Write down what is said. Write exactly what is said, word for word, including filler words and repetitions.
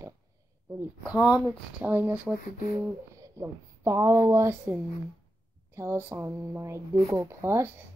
Leave comments telling us what to do. You can follow us and tell us on my Google Plus.